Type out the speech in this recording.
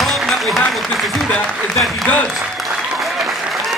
Problem that we have with Mr. Hudak is that he does.